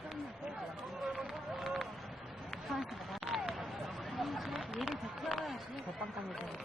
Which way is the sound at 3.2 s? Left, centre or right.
Centre.